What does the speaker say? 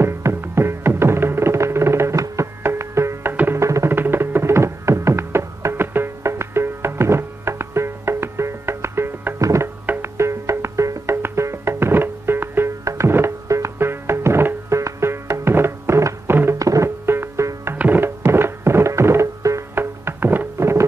(no speech)